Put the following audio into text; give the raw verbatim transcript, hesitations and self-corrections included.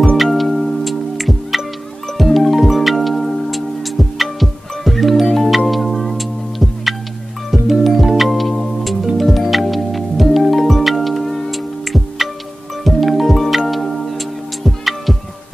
(no speech)